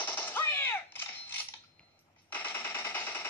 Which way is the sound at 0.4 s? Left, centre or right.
Left.